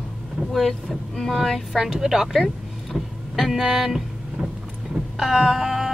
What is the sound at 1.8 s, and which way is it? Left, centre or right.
Speech, centre.